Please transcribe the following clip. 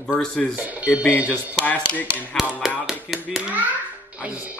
Versus it being just plastic and how loud it can be. I